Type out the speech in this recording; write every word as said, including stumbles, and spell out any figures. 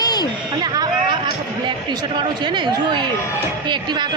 એટલે આ આ black T shirt વાળો છે ને, જો એ એ એક્ટિવા આગળ.